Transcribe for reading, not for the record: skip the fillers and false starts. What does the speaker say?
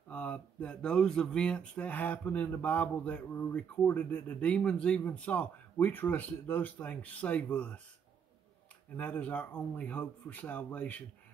that those events that happened in the Bible that were recorded that the demons even saw, we trust that those things save us. And that is our only hope for salvation.